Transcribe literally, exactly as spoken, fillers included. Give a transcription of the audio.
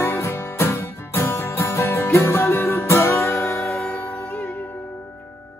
Give a little drink.